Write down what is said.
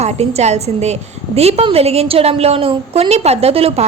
పాటించాల్సిందే. దీపం వెలిగించడంలోనూ కొన్ని పద్ధతులు.